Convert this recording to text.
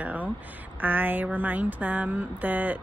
I remind them that